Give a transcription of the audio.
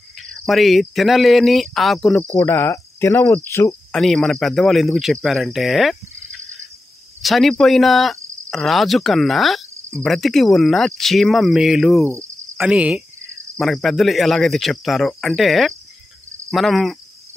మరి తినలేని ఆకును కూడా తినవచ్చు అని మన పెద్దవాళ్ళు ఎందుకు చెప్పారంటే, చనిపోయిన రాజు కన్నా బ్రతికి ఉన్న చీమ మేలు అని మనకు పెద్దలు ఎలాగైతే చెప్తారో, అంటే మనం.